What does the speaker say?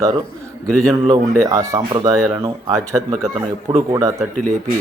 గిరిజనుల్లో ఉండే ఆ సాంప్రదాయాలను, ఆధ్యాత్మికతను ఎప్పుడూ కూడా తట్టి లేపి.